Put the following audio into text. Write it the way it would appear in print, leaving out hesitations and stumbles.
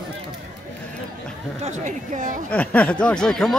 Dog's ready to go. Dog's like, come on.